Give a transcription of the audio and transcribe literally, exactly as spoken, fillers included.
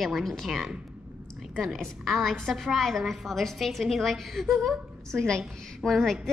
It when he can. My goodness, I like surprised at my father's face when he's like, so he's like, when he's like this.